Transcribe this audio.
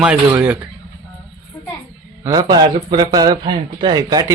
माझ्याजवळ एक. रपा रप रपा रपा कुठं आहे काठी?